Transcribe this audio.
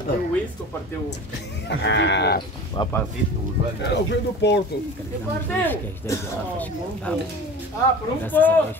O uísque partiu. Vai partir tudo. Eu vim do Porto. Partiu? Que as duas garrafas que estavam. Ah, por um pouco.